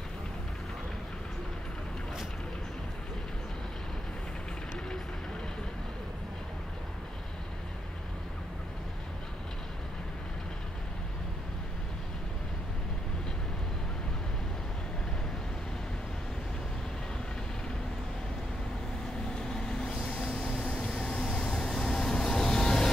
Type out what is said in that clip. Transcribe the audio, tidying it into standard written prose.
(no speech)